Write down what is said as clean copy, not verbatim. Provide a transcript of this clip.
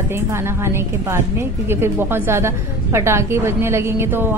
हैं खाना खाने के बाद में, क्योंकि फिर बहुत ज़्यादा पटाखे बजने लगेंगे तो।